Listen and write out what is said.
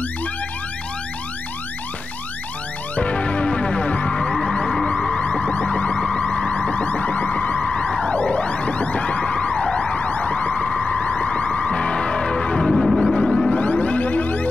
(no speech)